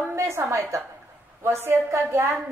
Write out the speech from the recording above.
लंबे समय तक वसीयत का ज्ञान।